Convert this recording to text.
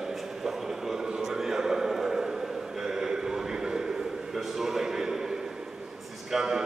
Quando dovrei dirla come dire, persone che si scambiano.